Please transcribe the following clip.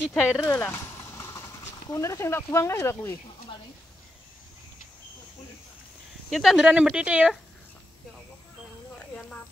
Iki daerah lah. Kunir sing tak buang kae lho kuwi. Iki tandurane mbetitil. Ya Allah, kaya ngene kok doyan.